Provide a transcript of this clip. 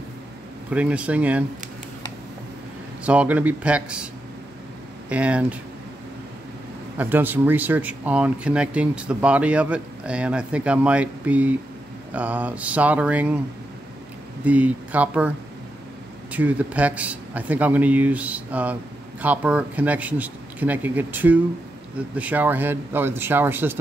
Putting this thing in. It's all going to be PEX, and I've done some research on connecting to the body of it, and I think I might be soldering the copper to the PEX. I think I'm going to use copper connections connecting it to the shower head or the shower system.